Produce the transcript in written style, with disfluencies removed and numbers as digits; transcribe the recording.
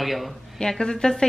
Yellow. Yeah, because it does say